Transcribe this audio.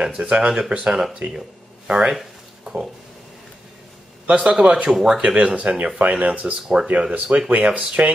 It's 100% up to you. All right? Cool. Let's talk about your work, your business, and your finances, Scorpio, this week. We have strength.